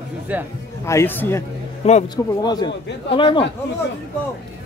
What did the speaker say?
José. Aí sim, é. Falou, desculpa, irmãozinho. Falou, irmão.